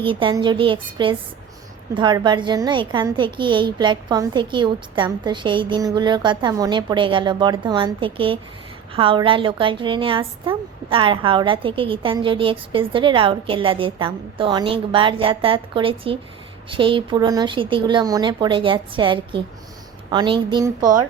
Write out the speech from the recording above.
Gitanjali express ধরবার জন্য এখান থেকেই, এই প্ল্যাটফর্ম থেকেই উঠতাম। তো সেই দিনগুলোর কথা মনে পড়ে গেল। বর্ধমান থেকে হাওড়া লোকাল ট্রেনে আসতাম, আর হাওড়া থেকে গীতাঞ্জলি এক্সপ্রেস ধরে রাউরকেল্লা যেতাম। তো অনেকবার যাতায়াত করেছি, সেই পুরনো স্মৃতিগুলো মনে পড়ে যাচ্ছে আর কি। অনেক দিন পর।